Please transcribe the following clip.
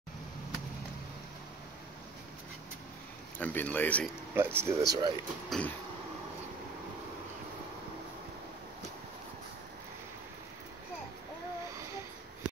I'm being lazy. Let's do this right.